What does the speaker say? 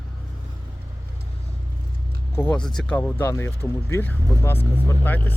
Кого зацікавив даний автомобіль, будь ласка, звертайтеся.